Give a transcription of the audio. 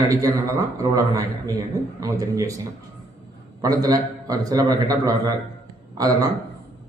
நடிக்கிறதுனால தான் ஒரு உலக நாயகன் அப்படிங்கிறது நமக்கு தெரிஞ்ச விஷயம். படத்தில் அவர் சில பல கெட்டப்பில் வர்றார். அதெல்லாம்.